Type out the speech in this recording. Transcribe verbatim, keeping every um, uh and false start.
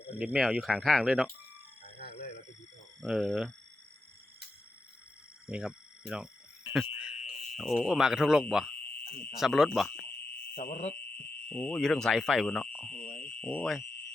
เด็บแมวอยู่ข้างทางเลยเนาะ เออ นี่ครับพี่น้อง โอ้มากระทกโลกบ่ สับปะรดบ่ สับปะรด โอ้อยู่เรื่องสายไฟบ่เนาะ โอ้ย โอ้ย